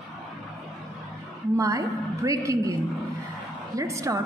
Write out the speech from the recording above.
My Breaking In. Let's start.